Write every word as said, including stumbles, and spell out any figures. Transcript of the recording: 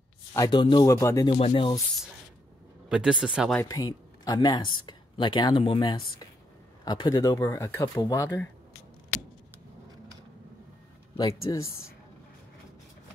I don't know about anyone else, but this is how I paint a mask, like an animal mask. I put it over a cup of water, like this.